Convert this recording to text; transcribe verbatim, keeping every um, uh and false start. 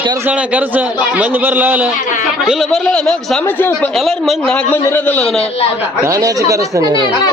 ಕರ್ಸೋಣ ಕರ್ಸ, ಮಂದಿ ಬರ್ಲ ಅಲ್ಲ ಇಲ್ಲ ಬರ್ಲಿಲ್ಲ ಮ್ಯಾಗ ಸಮಸ್ಯೆ ಏನಪ್ಪ? ಎಲ್ಲಾರು ಮಂದಿ ನಾಲ್ಕು ಮಂದಿ ಇರೋದಿಲ್ಲ ಅದನ್ನ ನಾನೇ ಹಚ್ಚಿ ಕರೆಸ್ತೇನೆ.